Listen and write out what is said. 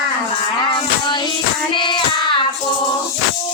વાળા મહી અમને આપો.